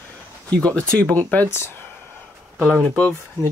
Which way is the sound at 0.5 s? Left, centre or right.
Centre.